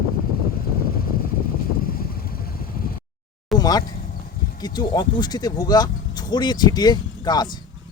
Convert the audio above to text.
মাঠ, কিছু অপুষ্টিতে ভোগা ছড়িয়ে ছিটিয়ে গাছ।